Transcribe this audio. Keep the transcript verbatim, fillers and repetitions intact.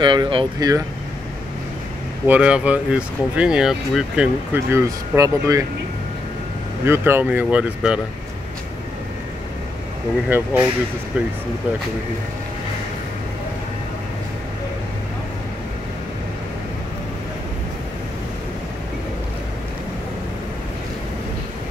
Area out here. Whatever is convenient, we can could use probably. You tell me what is better. But we have all this space in the back over here.